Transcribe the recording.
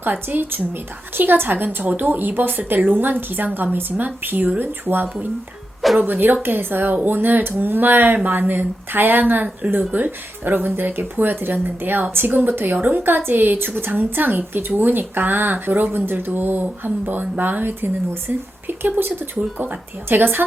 까지 줍니다. 키가 작은 저도 입었을 때 롱한 기장감이지만 비율은 좋아 보인다. 여러분, 이렇게 해서요, 오늘 정말 많은 다양한 룩을 여러분들에게 보여드렸는데요. 지금부터 여름까지 주구장창 입기 좋으니까 여러분들도 한번 마음에 드는 옷은 픽해보셔도 좋을 것 같아요. 제가 산